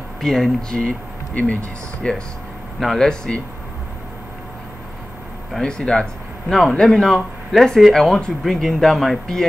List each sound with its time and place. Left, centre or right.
0.2 s speech: centre
1.3 s speech: left
2.0 s speech: centre
2.8 s speech: centre
5.5 s speech: centre